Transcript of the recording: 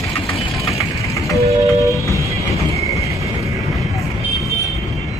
(no speech)